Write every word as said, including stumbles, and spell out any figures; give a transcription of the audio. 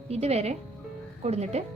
ഇതുവരെ കൊടുന്നിട്ട്.